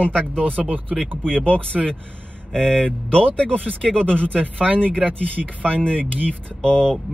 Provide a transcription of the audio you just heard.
Kontakt do osoby, od której kupuję boksy. Do tego wszystkiego dorzucę fajny gratisik, fajny gift o